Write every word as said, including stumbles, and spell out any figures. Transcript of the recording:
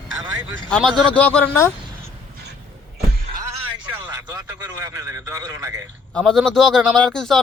হ্যাঁ ভাই, বুঝ- আমার জন্য দোয়া করেন না? হ্যাঁ হ্যাঁ ইনশাআল্লাহ, দোয়া তো করবো আপনার জন্য, দোয়া করবো নাকে। আমার জন্য দোয়া করেন, আমার আর কিছু।